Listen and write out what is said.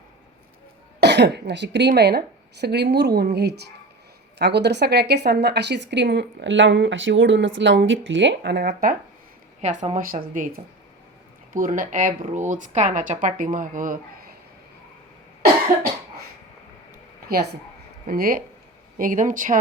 अशी क्रीम आहे ना, सगळी मुरवून घ्यायची. अगोदर सगळ्या केसांना अशीच क्रीम लावून, अशी ओढूनच लावून घेतली आहे. आणि आता हे असा मसाज द्यायचा पूर्ण ॲब्रोज, कानाच्या पाठीमागं, हे असं म्हणजे एकदम छान.